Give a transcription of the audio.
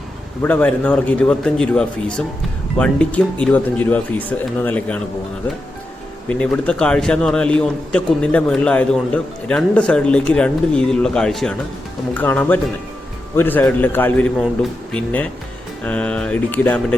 ഇവിടെ വരുന്നവർക്ക് 25 രൂപ ഫീസും വണ്ടിക്കും 25 രൂപ ഫീസ് എന്ന നിലയ്ക്കാണ് പോകുന്നത്. പിന്നെ ഇവിടുത്തെ കാഴ്ച എന്ന് പറഞ്ഞാൽ ഈ ഒറ്റ കുന്നിന്റെ മുകളിലായതുകൊണ്ട് രണ്ട് സൈഡിലേക്ക് രണ്ട് രീതിയിലുള്ള കാഴ്ചയാണ് നമുക്ക് കാണാൻ പറ്റുന്നത്. ഒരു സൈഡിൽ കാൽവരി മൗണ്ടും പിന്നെ ഇടുക്കി ഡാമിന്റെ.